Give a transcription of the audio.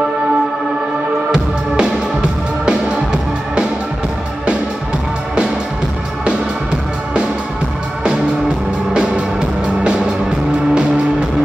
(no speech)